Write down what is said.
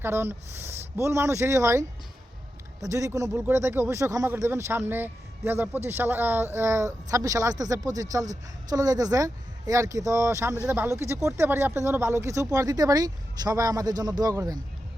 কারণ ভুল মানুষেরই হয়। তো যদি কোনো ভুল করে থাকি অবশ্যই ক্ষমা করে দেবেন। সামনে 2025 সাল, 26 সাল আসতেছে, 25 সাল চলে যাইতেছে, এই আর কি। তো সামনে যেটা ভালো কিছু করতে পারি, আপনার জন্য ভালো কিছু উপহার দিতে পারি, সবাই আমাদের জন্য দোয়া করবেন।